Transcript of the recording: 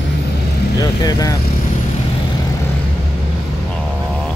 You okay, man? Aw.